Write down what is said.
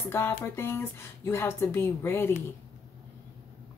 God for things, you have to be ready.